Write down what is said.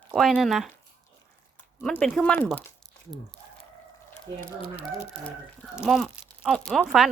ก้อยนั่นนะ มันเป็นคือมันบ่ อืม แกบ่มาบ่คือ มอมเอามาฝาน